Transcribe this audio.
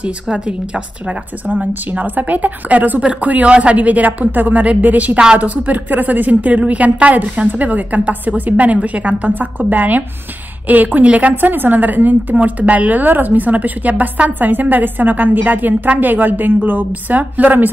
Sì, scusate l'inchiostro ragazzi, sono mancina, lo sapete. Ero super curiosa di vedere appunto come avrebbe recitato, super curiosa di sentire lui cantare perché non sapevo che cantasse così bene, invece canta un sacco bene. E quindi le canzoni sono veramente molto belle, loro mi sono piaciuti abbastanza, mi sembra che siano candidati entrambi ai Golden Globes. Loro mi sono